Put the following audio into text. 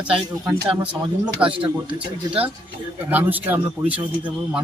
চাই ওখানটা আমরা সমাজমূলক কাজটা করতে চাই, যেটা মানুষকে আমরা পরিষেবা দিতে পারবো।